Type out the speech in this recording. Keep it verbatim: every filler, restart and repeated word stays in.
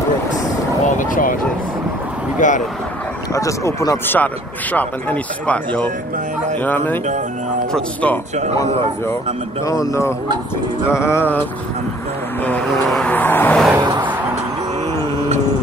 Brooks, all the charges. We got it. I just open up shop, shop in any spot, yo. You know what I mean? Prut Star. One love, yo. Don't know who to love. Don't know what it is. Mm.